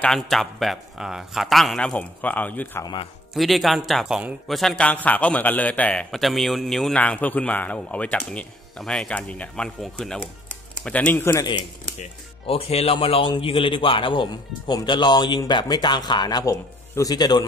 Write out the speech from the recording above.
การจับแบบขาตั้งนะผมก็เอายืดขามาวิธีการจับของเวอร์ชันกางขาก็เหมือนกันเลยแต่มันจะมีนิ้วนางเพิ่มขึ้นมานะผมเอาไว้จับตรงนี้ทำให้การยิงเนี่ยมั่นคงขึ้นนะผม มันจะนิ่งขึ้นนั่นเอง โอเคเรามาลองยิงกันเลยดีกว่านะผมจะลองยิงแบบไม่กางขานะผมดูซิจะโดน